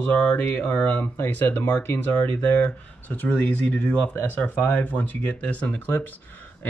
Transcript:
Already are, like I said, the markings are already there, so it's really easy to do off the SR5 once you get this and the clips.